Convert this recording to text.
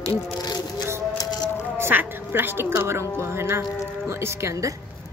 इन 7 plastic कवरों को है ना वो इसके अंदर।